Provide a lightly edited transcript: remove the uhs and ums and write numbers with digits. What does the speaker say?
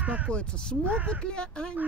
Беспокоиться, смогут ли они.